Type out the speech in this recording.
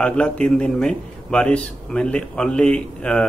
अगला 3 दिन में बारिश मेनली ओनली।